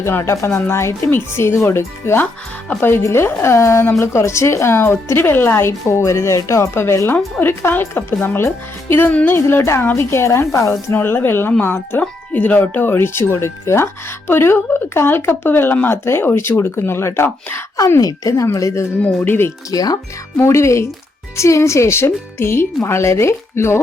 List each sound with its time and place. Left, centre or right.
0.0 s speech: left
7.3 s speech: left
10.9 s speech: left
18.0 s speech: left
18.9 s speech: left
19.7 s speech: left
20.3 s speech: left